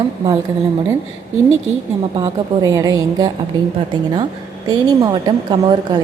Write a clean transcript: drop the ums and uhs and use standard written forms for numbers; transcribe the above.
வாழ்க வளமுடன். இன்றைக்கி நம்ம பார்க்க போகிற இடம் எங்கே அப்படின்னு பார்த்தீங்கன்னா, தேனி மாவட்டம் கமவர்.